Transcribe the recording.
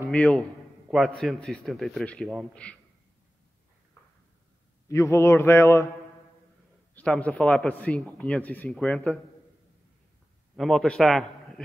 1473 km. E o valor dela, estamos a falar para 5.550. A moto está